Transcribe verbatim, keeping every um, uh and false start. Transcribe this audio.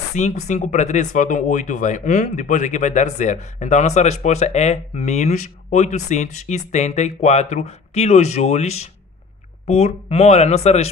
cinco, cinco para três, faltam oito, vai um, depois aqui vai dar zero. Então, nossa resposta é menos oitocentos e setenta e quatro quilojoules por mol. A nossa resposta.